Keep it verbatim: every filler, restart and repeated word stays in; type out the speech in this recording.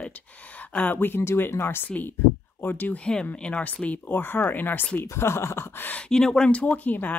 Uh, we can do it in our sleep, or do him in our sleep, or her in our sleep. You know what I'm talking about.